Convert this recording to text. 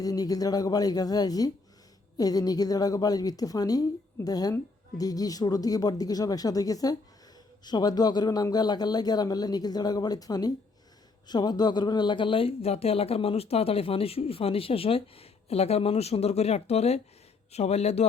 এই যে নিখিল দাদাকে বাড়ির কাছে আইছি, এই যে নিখিল দাদাকে বাড়ির ভিতরে ফানি দেখেন, দিঘি ছোটো দিকে বড় দিকে সব একসাথে হয়ে গেছে। সবাই দোয়া করবেন আমগো এলাকার লাই, গ্রামের লাই, নিখিল দাদাকে বাড়িতে ফানি। সবাই দোয়া করবেন এলাকার লাই, যাতে এলাকার মানুষ তাড়াতাড়ি ফানি শেষ হয়, এলাকার মানুষ সুন্দর করে হাঁটতে পারে। সবাই লাই দোয়া।